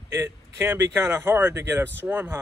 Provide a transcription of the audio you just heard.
It can be kind of hard to get a swarm hive.